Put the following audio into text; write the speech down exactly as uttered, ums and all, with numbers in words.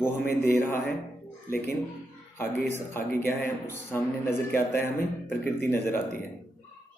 वो हमें दे रहा है, लेकिन आगे आगे क्या है, उस सामने नज़र क्या आता है, हमें प्रकृति नज़र आती है।